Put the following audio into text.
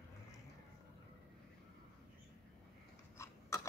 (no speech)